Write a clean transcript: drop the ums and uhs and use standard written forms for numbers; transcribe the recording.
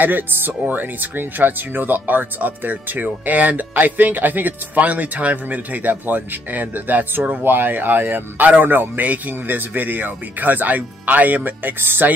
edits or any screenshots, you know the art's up there too. And I think it's finally time for me to take that plunge, and that's sort of why I am, I don't know, making this video, because I am excited.